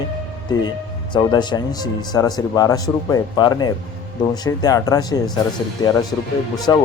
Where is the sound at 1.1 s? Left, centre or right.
Centre.